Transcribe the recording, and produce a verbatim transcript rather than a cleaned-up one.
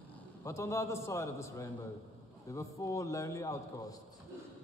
But on the other side of this rainbow, there were four lonely outcasts.